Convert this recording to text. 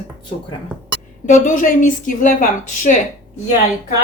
Cukrem. Do dużej miski wlewam 3 jajka.